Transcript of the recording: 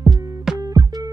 (no speech)